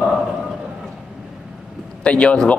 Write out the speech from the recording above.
តែយកសវក។